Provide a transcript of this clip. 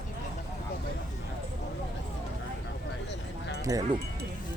เนี่ยลูก